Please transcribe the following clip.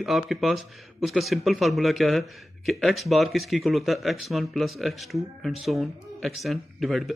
आपके पास उसका simple formula क्या है कि एक्स बार किसकी इक्वल होता है, x1 plus x2 and so on xn divide by।